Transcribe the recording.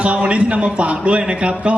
ความวันนี้ที่นำมาฝากด้วยนะครับก็